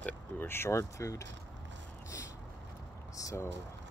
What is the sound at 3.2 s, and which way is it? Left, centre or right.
Speech, left.